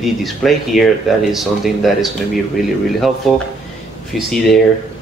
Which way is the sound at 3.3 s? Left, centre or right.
Centre.